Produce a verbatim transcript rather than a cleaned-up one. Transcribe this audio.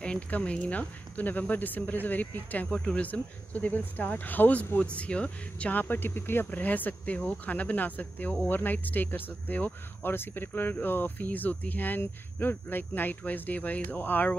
And का महीना, तो November December is a very peak time for tourism, so they will start house boats here, जहाँ पर typically आप रह सकते हो, खाना बना सकते हो, ओवरनाइट स्टे कर सकते हो और उसकी पर्टिकुलर फीस होती है and you know like night wise, day wise और आवर।